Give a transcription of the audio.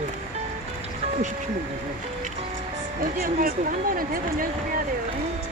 꽃이 피는 거죠. 어제 한 번은 대본 연습해야 돼요.